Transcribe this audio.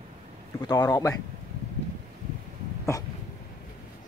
Ñu kơ to rŏ ƀeh. Tŏ.